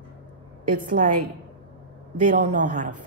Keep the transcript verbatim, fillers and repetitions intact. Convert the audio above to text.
It's like they don't know how to